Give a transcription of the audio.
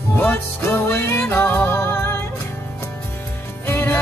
What's going on?